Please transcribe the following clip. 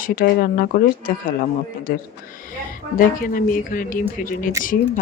সেটাই রান্না করে দেখালাম আপনাদের। দেখেন আমি এখানে ডিম ফেটে নিচ্ছি।